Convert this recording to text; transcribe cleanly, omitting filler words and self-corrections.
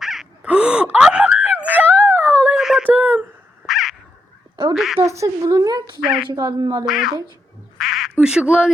Almalıyım ya, alayamadım. Ördek nasıl bulunuyor ki gerçek alınmalı ördek? Işıklar.